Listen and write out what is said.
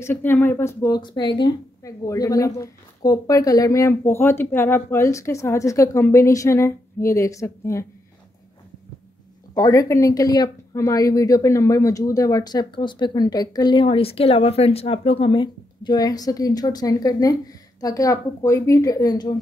देख सकते हैं हमारे पास बॉक्स बैग है, गोल्डन में, कॉपर कलर में है, बहुत ही प्यारा पर्ल्स के साथ इसका कॉम्बिनेशन है, ये देख सकते हैं। ऑर्डर करने के लिए आप हमारी वीडियो पे नंबर मौजूद है व्हाट्सएप का, उस पर कॉन्टैक्ट कर लें। और इसके अलावा फ्रेंड्स आप लोग हमें जो है स्क्रीनशॉट सेंड कर दें ताकि आपको कोई भी जो।